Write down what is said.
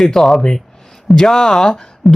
হবে, যা।